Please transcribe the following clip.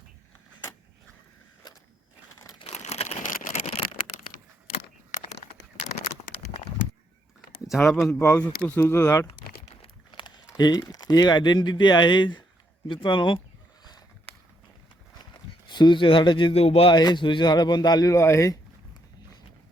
झाड पण पाहू शकतो, सुरूचं झाड. हे एक आयडेंटिटी आहे मित्रांनो. सुरूच्या झाडाची इथे उभा आहे, सुरूच्या झाडापर्यंत आलेलो आहे.